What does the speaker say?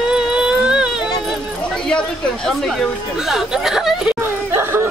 সামনে গিয়ে।